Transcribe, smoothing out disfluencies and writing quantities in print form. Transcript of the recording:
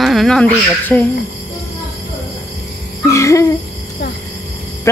Nó đi vào chơi.